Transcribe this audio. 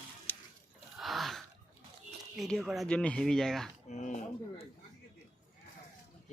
Video করার জন্য heavy জায়গা।